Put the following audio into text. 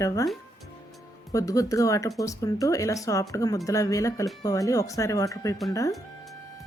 రవ్వ కొద్ది కొద్దిగా వాటర్ పోసుకుంటూ ఇలా సాఫ్ట్గా ముద్దలా అయ్యేలా కలుపుకోవాలి, ఒకసారి వాటర్ పోయకుండా.